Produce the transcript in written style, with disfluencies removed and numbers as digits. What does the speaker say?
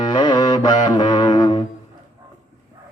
Lebamu.